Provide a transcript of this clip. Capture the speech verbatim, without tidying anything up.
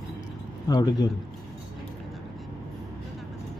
ଆଉ ଟିକେ ଜୋରେ।